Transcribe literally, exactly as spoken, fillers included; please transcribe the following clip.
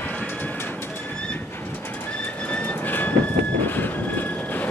(no speech)